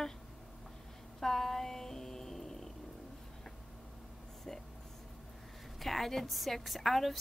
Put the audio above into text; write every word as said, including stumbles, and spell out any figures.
Five, six. Okay, I did six out of